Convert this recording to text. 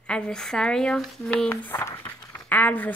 Adversario means adversary.